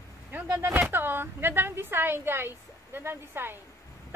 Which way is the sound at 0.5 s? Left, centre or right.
Right.